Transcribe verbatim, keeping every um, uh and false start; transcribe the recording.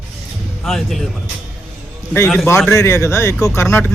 అది తెలియదు మనకు. అంటే ఇది బార్డర్ ఏరియా కదా, ఎక్కువ కర్ణాటక.